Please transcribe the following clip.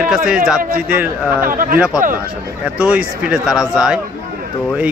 কাছে যাত্রীদের নিরাপদ না আসলে, এত স্পিডে তারা যায়। তো এই।